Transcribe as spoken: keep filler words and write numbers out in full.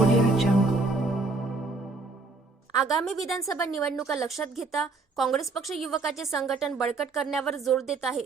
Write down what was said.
Audio Jungle. आगामी विधानसभा निवडणुका लक्षात घेता काँग्रेस पक्ष युवकाचे संघटन बळकट करण्यावर जोर देत आहे.